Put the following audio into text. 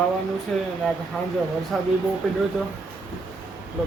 આવવાનું છે અને આ સાંજે વરસાદ બહુ પડ્યો હતો. એટલે.